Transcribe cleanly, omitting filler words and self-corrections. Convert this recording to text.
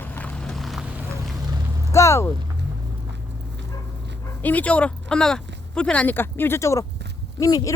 Go! 미미 쪽으로. 엄마가 불편하니까 미미 저쪽으로. 미미 이리.